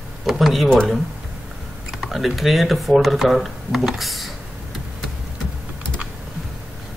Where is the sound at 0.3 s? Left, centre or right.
Centre.